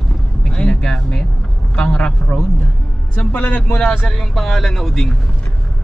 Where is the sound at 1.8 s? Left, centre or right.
Left.